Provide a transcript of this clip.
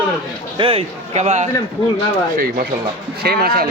এই কেবা ফুল না ভাই, সেই মাশাআল্লাহ, সেই মাশাআল্লাহ।